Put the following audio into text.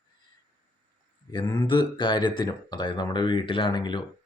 എന്ത് കാര്യത്തിനും, അതായത് നമ്മുടെ വീട്ടിലാണെങ്കിലോ.